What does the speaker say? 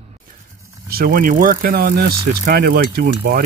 So when you're working on this, it's kind of like doing body